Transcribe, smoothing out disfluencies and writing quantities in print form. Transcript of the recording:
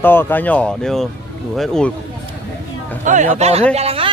To cá nhỏ đều đủ hết. Ui, cá nheo to thế.